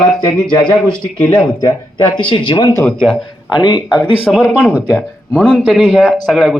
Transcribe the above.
त्यांनी ज्या ज्या गोष्टी केल्या होत्या त्या अतिशय जिवंत होत्या आणि अगदी समर्पण होत्या, म्हणून त्यांनी ह्या सगळ्या गोष्टी.